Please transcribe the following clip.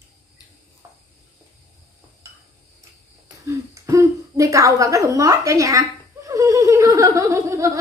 Đi cầu vào cái thùng mót cả nhà.